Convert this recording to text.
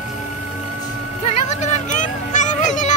সোনা তোমাকে কালে ফেল দিল।